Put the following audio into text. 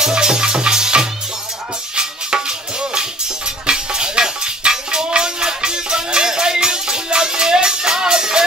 कौन बन गई भूल बेटा।